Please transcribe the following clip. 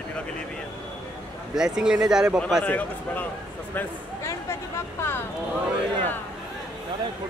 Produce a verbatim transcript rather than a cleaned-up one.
दीपिका के लिए भी है। ब्लेसिंग लेने जा रहे बप्पा से। कुछ बड़ा सस्पेंस। गणपति बप्पा।